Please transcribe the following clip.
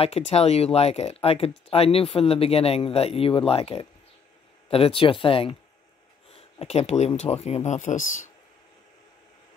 I could tell you like it. I knew from the beginning that you would like it. That it's your thing. I can't believe I'm talking about this.